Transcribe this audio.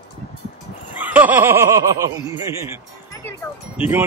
Oh, man. I gotta go. You going?